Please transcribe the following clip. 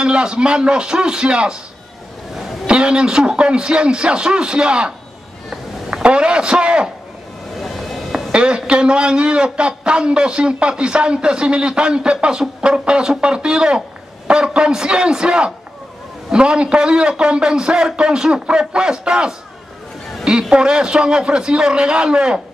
Las manos sucias, tienen su conciencia sucia. Por eso es que no han ido captando simpatizantes y militantes para su partido por conciencia. No han podido convencer con sus propuestas y por eso han ofrecido regalo.